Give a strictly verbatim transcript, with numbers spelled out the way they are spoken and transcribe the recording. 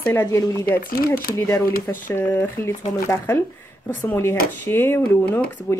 الصلة ديال وليداتي، هادشي اللي داروا لي فاش خليتهم لداخل، رسموا لي هادشي ولونوا، كتبوا.